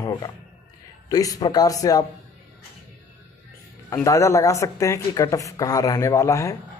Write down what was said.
होगा। तो इस प्रकार से आप अंदाज़ा लगा सकते हैं कि कट ऑफ कहाँ रहने वाला है।